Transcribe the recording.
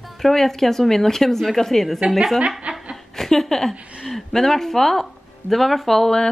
Prøv å gjette hvem som er min og hvem som er Katrine sin, liksom. Men i hvert fall, det var i hvert fall.